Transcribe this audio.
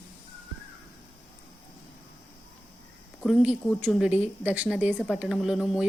కృంగి కూర్చుండుడి. దక్షిణదేశ పట్టణములను.